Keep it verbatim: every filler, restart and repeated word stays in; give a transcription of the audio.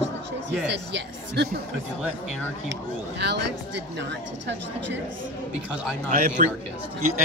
The chicks? He said yes. Because you let anarchy rule. Alex did not touch the chicks. Because I'm not an I appre- anarchist.